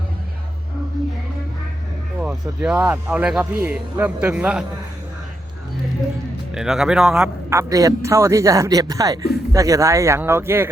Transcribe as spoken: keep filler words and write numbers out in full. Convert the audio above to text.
โอ้สุดยอด เอาเลยครับพี่เริ่มตึงแล้ว เดี๋ยวเราครับพี่น้องครับ อัปเดตเท่าที่จะอัปเดตได้จะเกียรไทยอย่างโอเค.